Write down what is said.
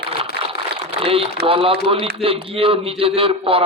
এই দলাদলিতে গিয়ে নিজেদের।